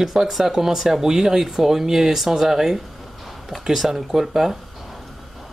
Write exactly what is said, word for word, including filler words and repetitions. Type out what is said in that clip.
Une fois que ça a commencé à bouillir, il faut remuer sans arrêt pour que ça ne colle pas.